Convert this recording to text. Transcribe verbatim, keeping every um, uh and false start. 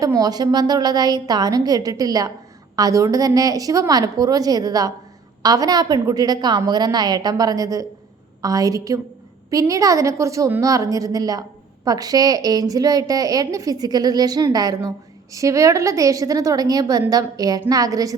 മോശം ബന്ധമുള്ളതായി താനും കേട്ടിട്ടില്ല. അതുകൊണ്ട് തന്നെ ശിവ മനഃപൂർവ്വം ചെയ്തതാ. അവൻ ആ പെൺകുട്ടിയുടെ കാമുകനെന്നാ ഏട്ടൻ പറഞ്ഞത്. ആയിരിക്കും. പിന്നീട് അതിനെക്കുറിച്ച് ഒന്നും അറിഞ്ഞിരുന്നില്ല. പക്ഷേ ഏഞ്ചലുമായിട്ട് ഏട്ടന് ഫിസിക്കൽ റിലേഷൻ ഉണ്ടായിരുന്നു. ശിവയോടുള്ള ദേഷ്യത്തിന് തുടങ്ങിയ ബന്ധം ഏട്ടൻ ആഗ്രഹിച്ച.